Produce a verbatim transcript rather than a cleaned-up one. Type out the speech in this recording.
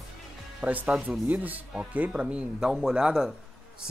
Para Estados Unidos, ok? Para mim dar uma olhada.